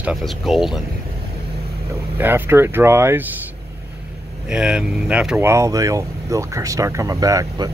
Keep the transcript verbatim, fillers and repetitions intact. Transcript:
Stuff is golden. After it dries, and after a while they'll they'll start coming back. But